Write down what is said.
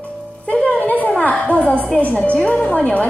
それでは皆様、どうぞステージの中央の方にお